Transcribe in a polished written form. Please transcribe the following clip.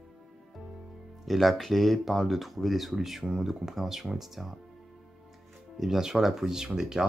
Et la clé parle de trouver des solutions, de compréhension, etc. Et bien sûr, la position des cartes.